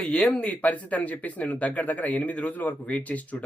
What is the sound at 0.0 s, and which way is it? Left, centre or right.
Speech, left.